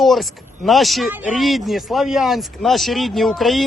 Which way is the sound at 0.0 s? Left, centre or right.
Centre.